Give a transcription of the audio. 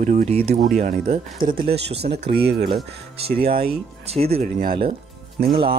ഒരു രീതി കൂടിയാണിത്. ഇത്തരത്തിലെ ശ്വസനക്രിയകൾ ശരിയായി ചെയ്തു കഴിഞ്ഞാൽ നിങ്ങൾ